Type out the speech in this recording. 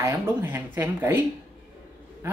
Không đúng hàng, xem không kỹ.